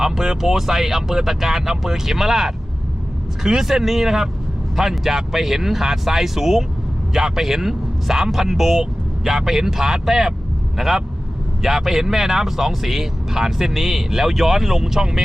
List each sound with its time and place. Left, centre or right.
0.0 s speech: centre